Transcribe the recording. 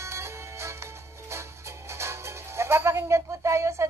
Napapakinggan po tayo sa